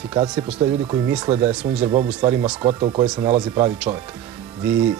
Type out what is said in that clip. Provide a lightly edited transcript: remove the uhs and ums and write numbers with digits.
Postoje ljudi koji misle da je Sunđer Bob u stvari maskota u kojoj se nalazi pravi čovek. Vi